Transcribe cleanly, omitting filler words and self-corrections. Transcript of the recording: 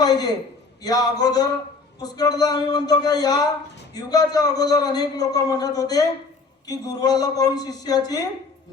पाहिजे. या अगोदर पुष्कळदा आम्ही म्हणतो की या युगाच्या अगोदर अनेक लोक म्हणत होते की गुरुवाला पाहून शिष्याची.